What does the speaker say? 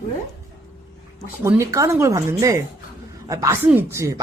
왜? 언니 까는 걸 봤는데, 아, 맛은 있지.